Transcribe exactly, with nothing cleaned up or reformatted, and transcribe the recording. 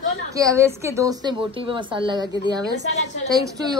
कि अवेश के दोस्त ने बोटी में मसाला लगा के दिया। Avesh, thanks to you.